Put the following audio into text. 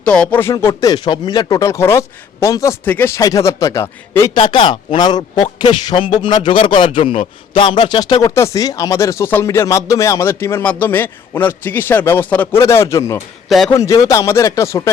তো অপারেশন করতে সব মিলে টোটাল খরচ 50 থেকে 60 হাজার টাকা। এই টাকা ওনার পক্ষে সম্ভব না জোগাড় করার জন্য। তো আমরা চেষ্টা করতেছি আমাদের সোশ্যাল মিডিয়ার মাধ্যমে, আমাদের টিমের মাধ্যমে ওনার চিকিৎসার ব্যবস্থাটা করে দেওয়ার জন্য। তো এখন যেহেতু আমাদের একটা ছোট্ট